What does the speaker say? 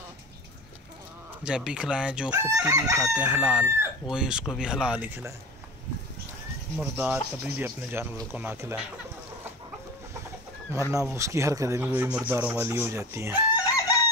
जब भी खिलाएं, जो ख़ुद के लिए खाते हैं हलाल, वही उसको भी हलाल ही खिलाएं। मुर्दार कभी भी अपने जानवरों को ना खिलाएं, वरना वो उसकी हरकतें भी वही मुर्दारों वाली हो जाती हैं।